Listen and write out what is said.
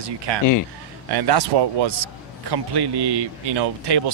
You can. And that's what was completely, table.